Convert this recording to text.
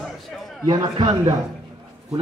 Yana kanda.